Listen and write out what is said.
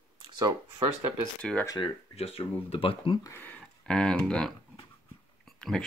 So first step is to actually just remove the button and make